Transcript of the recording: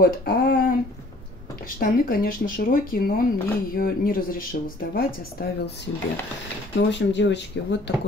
Вот, а штаны, конечно, широкие, но он мне ее не разрешил сдавать, оставил себе. Ну, в общем, девочки, вот такой.